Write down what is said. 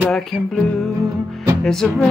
Black and blue is a